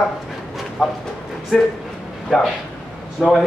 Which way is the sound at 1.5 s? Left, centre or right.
Centre.